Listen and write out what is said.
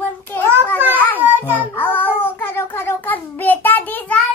के हाँ। ओकर बेटा दिसा।